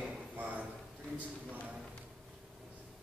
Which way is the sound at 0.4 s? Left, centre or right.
Right.